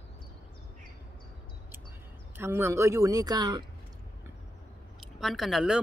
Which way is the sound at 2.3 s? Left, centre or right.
Centre.